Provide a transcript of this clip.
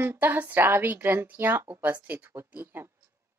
अंतःस्रावी ग्रंथियां उपस्थित होती हैं।